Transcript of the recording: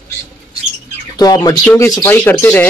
तो आप मटकियों की सफाई करते रहें।